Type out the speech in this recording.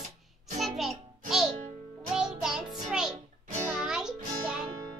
7, 8, way then straight, 9, 10.